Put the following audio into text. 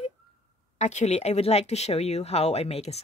Actually, I would like to show you how I make a